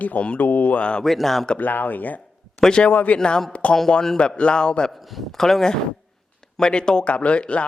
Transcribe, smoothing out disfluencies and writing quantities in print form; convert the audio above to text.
ที่ผมดูเวียดนามกับลาวอย่างเงี้ย ไม่ใช่ว่าเวียดนามครองบอลแบบลาวแบบเขาเรียกไง ไม่ได้โต้กลับเลยลาว